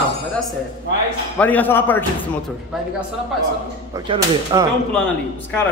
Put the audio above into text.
Vai dar certo. Mas vai ligar só na partida esse motor. Vai ligar só na partida. Eu quero ver. Tem um plano ali. Os caras